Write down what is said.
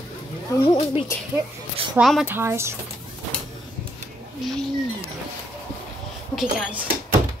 I don't want to be traumatized. Jeez. Okay, guys.